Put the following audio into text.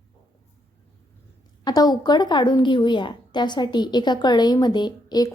आता उकड काढून घेऊया. त्यासाठी एका कढईमध्ये एक